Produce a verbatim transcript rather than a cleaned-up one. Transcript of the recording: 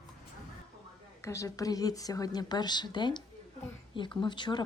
Каже, привіт, сьогодні перший день, як ми вчора.